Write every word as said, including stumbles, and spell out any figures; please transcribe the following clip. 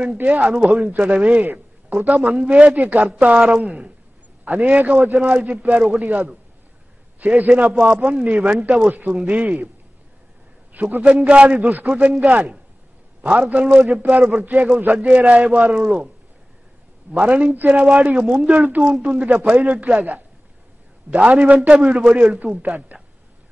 అంటే అనుభవించడమే. కృతమన్వేతి కర్తారం, అనేక వచనాలు చెప్పారు, ఒకటి కాదు. చేసిన పాపం నీ వెంట వస్తుంది, సుకృతం కాని దుష్కృతం కాని. భారతంలో చెప్పారు ప్రత్యేకం సంజయ రాయబారంలో, మరణించిన వాడికి ముందెళుతూ ఉంటుందిట పైలట్ లాగా, దాని వెంట వీడు పడి వెళుతూ ఉంటాడట.